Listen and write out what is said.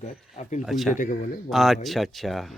গাছ, আপেল কুল যেটাকে বলে। আচ্ছা আচ্ছা।